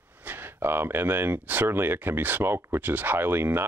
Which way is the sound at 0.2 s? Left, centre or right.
Right.